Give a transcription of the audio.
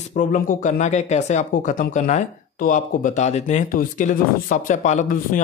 इस प्रॉब्लम को करना क्या, कैसे आपको ख़त्म करना है तो आपको बता देते हैं। तो इसके लिए दोस्तों सबसे पहले दोस्तों।